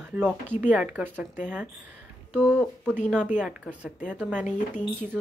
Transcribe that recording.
लौकी भी ऐड कर सकते हैं, तो पुदीना भी ऐड कर सकते हैं। तो मैंने ये तीन चीज़ों।